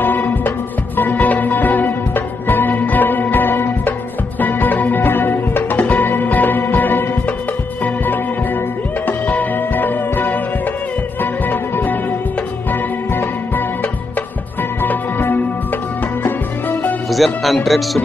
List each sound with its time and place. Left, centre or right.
0.0 s music: left
13.1 s music: left
14.8 s music: left
17.1 s speech: centre